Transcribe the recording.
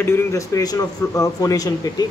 During respiration और phonation पे, ठीक।